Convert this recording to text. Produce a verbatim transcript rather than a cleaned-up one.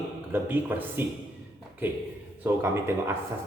kepada B kepada C. Okey. So kami tengok asas.